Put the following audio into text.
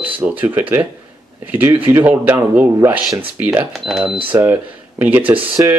It's a little too quick there. If you do hold it down, it will rush and speed up. So when you get to a